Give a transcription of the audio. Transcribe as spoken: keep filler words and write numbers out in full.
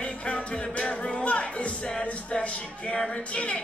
Come to the bedroom, it's satisfaction guaranteed.